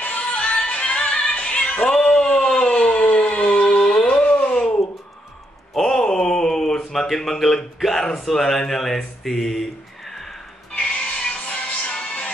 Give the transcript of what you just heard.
Oh, semakin menggelegar suaranya Lesti.